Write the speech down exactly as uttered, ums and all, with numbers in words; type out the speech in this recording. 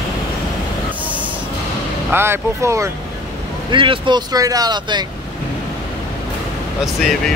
All right, pull forward. You can just pull straight out, I think. Let's see if he